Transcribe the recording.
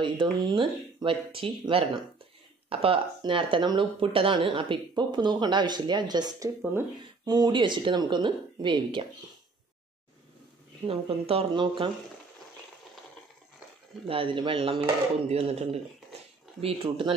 ഇതൊന്ന് വറ്റി വരണം. അപ്പോൾ നേരത്തെ നമ്മൾ ഉപ്പിട്ടതാണ്. അപ്പോൾ ഇപ്പോൾ ഉപ്പ് നോക്കേണ്ട ആവശ്യമില്ല. ജസ്റ്റ് ഇപ്പോൾ ഒന്ന് മൂടി വെച്ചിട്ട് നമുക്കൊന്ന് വേവിക്കാം. നമുക്കൊന്ന് തുറന്ന് നോക്കാം. അതിൽ വെള്ളം ഇങ്ങനെ പൊന്തി വന്നിട്ടുണ്ട്. ബീട്രൂട്ട്.